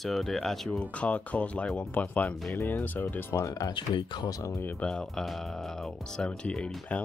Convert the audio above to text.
So the actual car costs like 1.5 million. So this one actually costs only about 70-80 pounds.